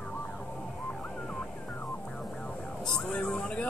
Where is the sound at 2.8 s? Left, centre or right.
Centre.